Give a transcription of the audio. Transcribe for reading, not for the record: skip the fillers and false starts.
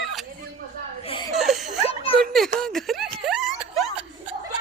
કુંડીમાં.